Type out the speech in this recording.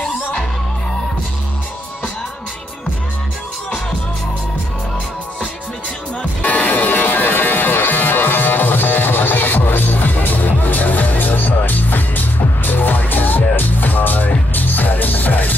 Push me, and then just touch me, till I can get my satisfaction.